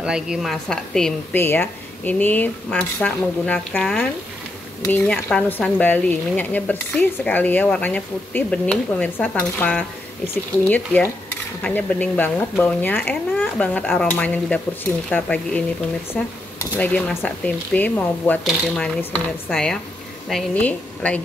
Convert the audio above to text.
Lagi masak tempe ya. Ini masak menggunakan minyak tanusan Bali. Minyaknya bersih sekali ya, warnanya putih bening pemirsa, tanpa isi kunyit ya. Makanya bening banget, baunya enak banget aromanya di dapur Cinta pagi ini pemirsa. Lagi masak tempe, mau buat tempe manis pemirsa ya. Nah ini lagi.